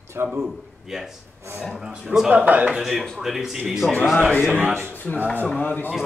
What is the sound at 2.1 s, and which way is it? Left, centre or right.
Speech, right.